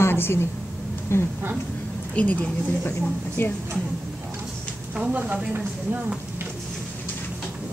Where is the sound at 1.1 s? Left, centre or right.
Left.